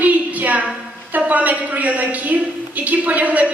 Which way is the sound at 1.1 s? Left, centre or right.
Right.